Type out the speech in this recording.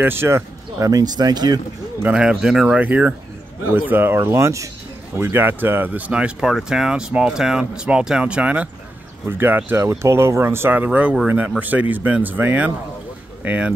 Xiexie, that means thank you. We're gonna have dinner right here with our lunch. We've got this nice part of town, small town China. We've got, we pulled over on the side of the road. We're in that Mercedes-Benz van, and